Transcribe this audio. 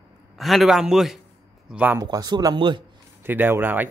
Hai đôi 30 và một quả súp 50 thì đều là bánh.